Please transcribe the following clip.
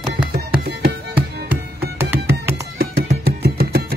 (no speech)